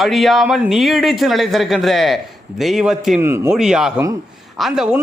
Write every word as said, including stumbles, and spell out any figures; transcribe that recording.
அழியாமல் நீடித்து நிலைத்திருக்கின்ற தெய்வத்தின் மொழியாகும். அந்த.